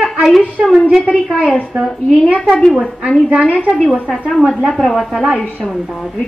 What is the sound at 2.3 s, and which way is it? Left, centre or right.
Speech, left.